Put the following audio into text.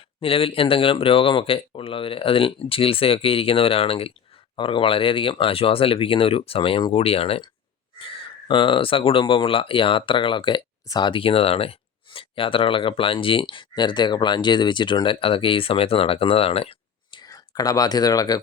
നിലവിൽ എന്തെങ്കിലും രോഗമൊക്കെ ഉള്ളവർ, അതിൽ ചികിത്സയൊക്കെ ഇരിക്കുന്നവരാണെങ്കിൽ അവർക്ക് വളരെയധികം ആശ്വാസം ലഭിക്കുന്ന ഒരു സമയം കൂടിയാണ്. സകുടുംബമുള്ള യാത്രകളൊക്കെ സാധിക്കുന്നതാണ്. യാത്രകളൊക്കെ നേരത്തെയൊക്കെ പ്ലാൻ ചെയ്ത് വെച്ചിട്ടുണ്ടെങ്കിൽ അതൊക്കെ ഈ സമയത്ത് നടക്കുന്നതാണ്. കടബാധ്യതകളൊക്കെ.